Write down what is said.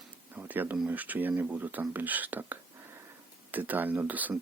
От я думаю, що я не буду там більш так детально до.